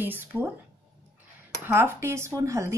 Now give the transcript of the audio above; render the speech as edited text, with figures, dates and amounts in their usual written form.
Teaspoon, half teaspoon हल्दी।